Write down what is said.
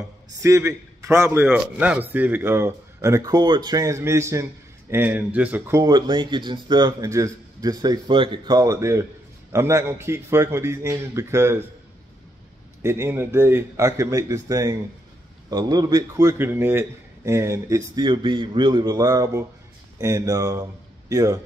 Civic, probably not a Civic, an Accord transmission and just Accord linkage and stuff, and just say fuck it, call it there. I'm not gonna keep fucking with these engines because at the end of the day, I could make this thing a little bit quicker than that and it still be really reliable. And yeah.